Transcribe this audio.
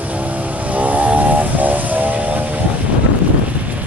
(no speech)